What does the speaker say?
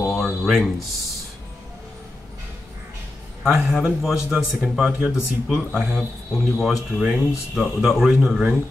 For Rings. I haven't watched the second part yet, the sequel. I have only watched Rings, the original Ring.